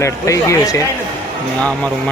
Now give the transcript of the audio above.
થઈ ગયું છે અને આ અમારું.